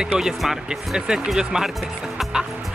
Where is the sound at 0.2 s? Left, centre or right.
Centre.